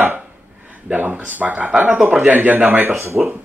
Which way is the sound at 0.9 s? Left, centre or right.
Right.